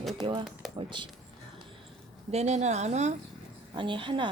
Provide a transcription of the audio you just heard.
여기 와. 옳지. 내내는 안 와? 아니, 하나.